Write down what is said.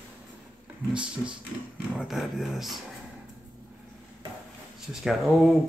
This is, I don't know what that is. It's just got old